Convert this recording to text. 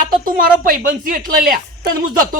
આ તો તું મારો ભાઈબંધ છે એટલે લ્યા તને હું જતો.